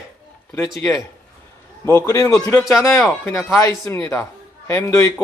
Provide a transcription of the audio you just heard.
부대찌개. 뭐 끓이는 거 두렵지 않아요. 그냥 다 있습니다. 햄도 있고.